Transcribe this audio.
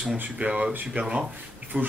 Sont super, super lents. Il faut